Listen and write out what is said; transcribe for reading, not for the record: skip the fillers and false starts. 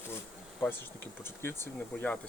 Пасічників-початківців не боятися.